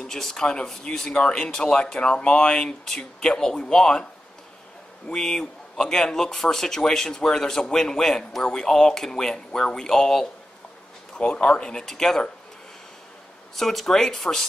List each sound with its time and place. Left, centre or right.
0.0 s speech: centre
11.1 s speech: centre
13.6 s speech: centre